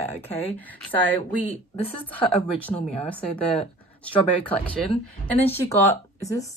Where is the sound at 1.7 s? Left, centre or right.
Centre.